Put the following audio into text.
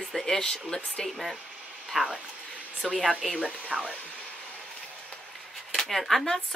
The Ish Lip Statement palette. So we have a lip palette. And I'm not so